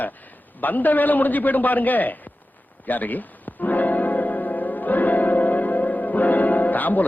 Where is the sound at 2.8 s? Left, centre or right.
Left.